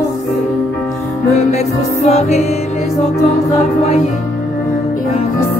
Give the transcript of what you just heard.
Me mettre soirée, les entendre aboyer. Et